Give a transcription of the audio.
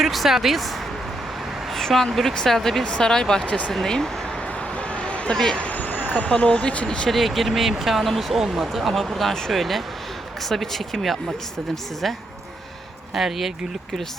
Brüksel'deyiz. Şu an Brüksel'de bir saray bahçesindeyim. Tabii kapalı olduğu için içeriye girme imkanımız olmadı ama buradan şöyle kısa bir çekim yapmak istedim size. Her yer güllük gülistan.